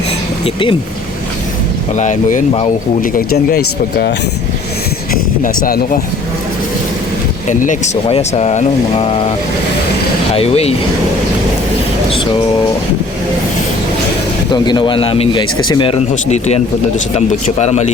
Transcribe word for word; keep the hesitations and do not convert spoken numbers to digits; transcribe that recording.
Itim. Walain mo yun, mahuhuli ka dyan guys pagka nasa ano ka, N L E X o kaya sa ano, mga highway. So ito ang ginawa namin guys, kasi meron hose dito yan punta doon sa tambutso para mali.